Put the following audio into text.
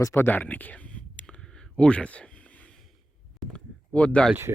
Господарники. Ужас. Вот дальше.